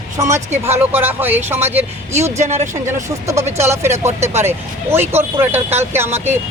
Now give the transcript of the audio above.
সমাজকে ভালো করা হয়, এই সমাজের ইউথ জেনারেশন যেন সুস্থভাবে চলাফেরা করতে পারে। ওই কর্পোরেটর কালকে আমাকে